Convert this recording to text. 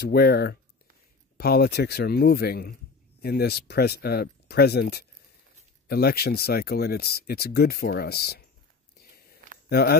Where politics are moving in this present election cycle, and it's good for us. Now,